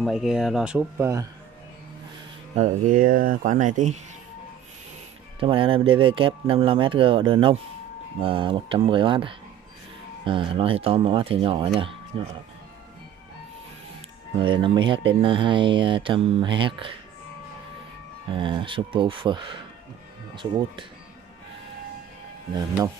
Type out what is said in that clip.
Mấy cái loa súp ở cái quán này tí. Các bạn là DW55SG Denon và 110W. Loa thì to mà watt thì nhỏ nha, nhỏ. Rồi 50 Hz đến 200 Hz. Super woofer, sub nông.